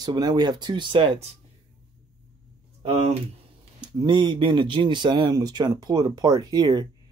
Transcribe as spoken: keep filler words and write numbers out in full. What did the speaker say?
So now we have two sets. Um, me being the genius I am was trying to pull it apart here.